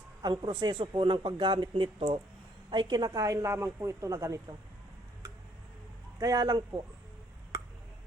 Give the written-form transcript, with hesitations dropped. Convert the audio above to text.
Ang proseso po ng paggamit nito ay kinakain lamang po ito na ganito. Kaya lang po,